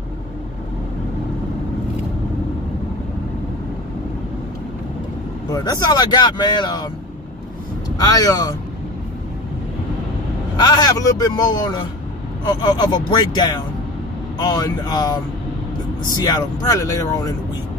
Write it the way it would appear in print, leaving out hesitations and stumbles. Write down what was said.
But that's all I got, man. I have a little bit more on of a breakdown on Seattle, probably later on in the week.